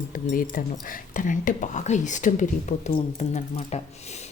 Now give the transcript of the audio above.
ఉంటుంది. తనంటే బాగా ఇష్టం పెరిగిపోతూ ఉంటుందన్నమాట.